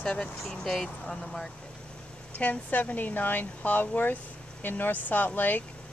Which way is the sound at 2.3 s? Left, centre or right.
Left.